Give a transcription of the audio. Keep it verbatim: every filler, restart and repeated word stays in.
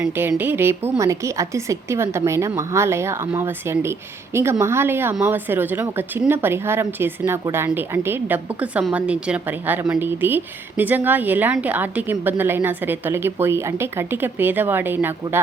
అంటే అండి, రేపు మనకి అతి శక్తివంతమైన మహాలయ అమావాస్య అండి. ఇంకా మహాలయ అమావాస్య రోజున ఒక చిన్న పరిహారం చేసినా కూడా అండి, అంటే డబ్బుకు సంబంధించిన పరిహారం అండి ఇది. నిజంగా ఎలాంటి ఆర్థిక ఇబ్బందులైనా సరే తొలగిపోయి, అంటే కటిక పేదవాడైనా కూడా.